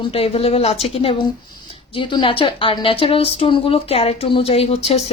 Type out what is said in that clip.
স্টোনটা available আছে কিনা, এবং যেহেতু ন্যাচারাল স্টোনগুলো ক্যারেট অনুযায়ী হচ্ছে।